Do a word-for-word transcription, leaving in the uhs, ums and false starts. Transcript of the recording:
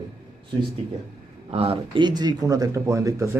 Switch থেকে। আর এই যে কোনাতে একটা পয়েন্ট দেখতেছেন।